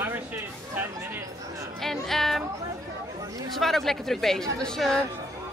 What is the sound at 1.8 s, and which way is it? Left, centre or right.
Speech, centre.